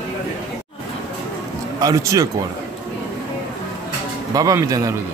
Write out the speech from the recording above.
アル中やこれ。ババみたいになるで。